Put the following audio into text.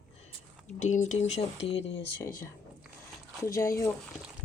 ডিম টিম সব দিয়ে দিয়েছে এই যে। তো যাই হোক।